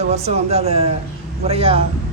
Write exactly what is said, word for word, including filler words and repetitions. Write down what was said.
வருஷம் வந்து அதை முறையாக.